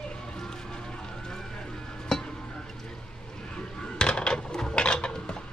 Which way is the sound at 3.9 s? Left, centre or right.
Left.